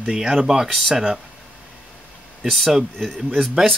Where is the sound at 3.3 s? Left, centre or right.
Centre.